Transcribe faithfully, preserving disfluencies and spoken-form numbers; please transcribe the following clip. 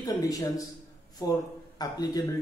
Conditions for applicability.